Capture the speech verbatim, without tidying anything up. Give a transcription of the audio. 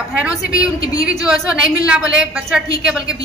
बहनों से भी उनकी बीवी जो है सो नहीं मिलना बोले, बच्चा ठीक है बल्कि।